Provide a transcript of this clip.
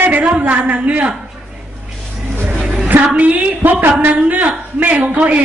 ไปล่ำลานางเงือก ฉากนี้พบกับนางเงือกแม่ของเขาเอง